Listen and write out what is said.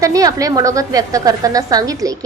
त्यांनी आपले मनोगत व्यक्त करताना सांगितले की.